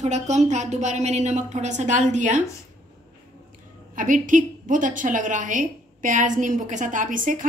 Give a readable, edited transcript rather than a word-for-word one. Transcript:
थोड़ा कम था, दोबारा मैंने नमक थोड़ा सा डाल दिया। अभी ठीक बहुत अच्छा लग रहा है। प्याज नींबू के साथ आप इसे खा।